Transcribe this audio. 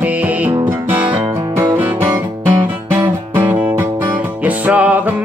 You saw the